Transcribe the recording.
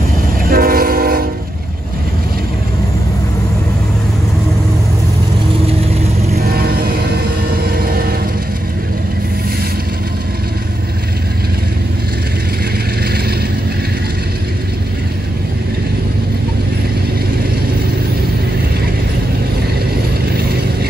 (no speech)